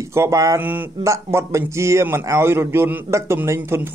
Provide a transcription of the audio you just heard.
ក៏បានដាក់បទបញ្ជាមិនឲ្យរថយន្តដឹកទំនិញធុន